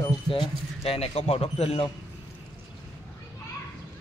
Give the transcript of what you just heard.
Ok, cây này có bầu đất trinh luôn.